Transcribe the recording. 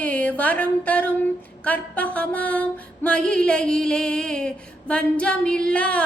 வரம் தரும் கற்பகமாம் மயிலையிலே வஞ்சமில்லா.